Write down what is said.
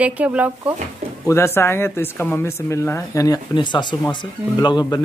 देखिए ब्लॉग को। उधर से आएंगे तो इसका मम्मी से मिलना है, यानी अपनी सासू माँ से। तो ब्लॉग में बने।